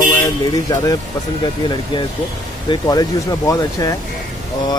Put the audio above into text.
हुआ है, लेडीज़ ज़्यादा पसंद करती है लड़कियाँ इसको, तो ये कॉलेज यूज़ में बहुत अच्छा है। और।